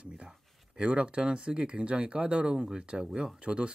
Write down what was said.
배울학자는 쓰기 굉장히 까다로운 글자고요. 저도.